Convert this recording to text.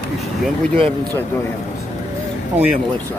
We do have inside door handles, only on the left side.